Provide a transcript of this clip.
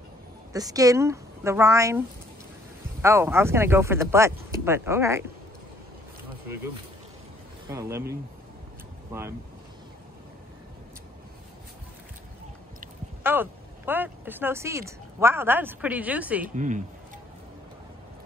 The skin, the rind. Oh, I was going to go for the butt, but all right. That's really good. Kind of lemony, lime. Oh, what? There's no seeds. Wow, that is pretty juicy.